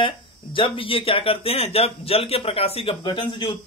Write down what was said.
जब ये क्या करते हैं, जब जल के प्रकाशिक अपघटन से जो